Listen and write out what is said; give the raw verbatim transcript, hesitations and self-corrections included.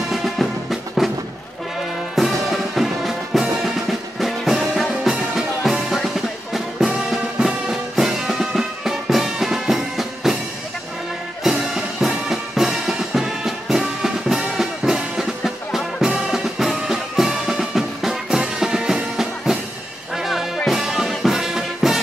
(no speech)